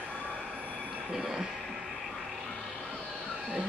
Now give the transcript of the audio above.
You know.